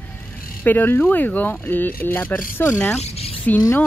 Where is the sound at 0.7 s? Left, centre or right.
Left.